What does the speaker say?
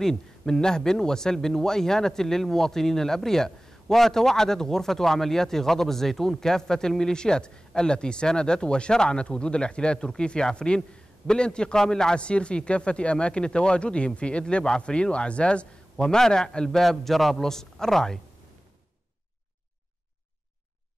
من نهب وسلب وإهانة للمواطنين الأبرياء. وتوعدت غرفة عمليات غضب الزيتون كافة الميليشيات التي ساندت وشرعنت وجود الاحتلال التركي في عفرين بالانتقام العسير في كافة أماكن تواجدهم في إدلب، عفرين وأعزاز ومارع الباب، جرابلس، الراعي.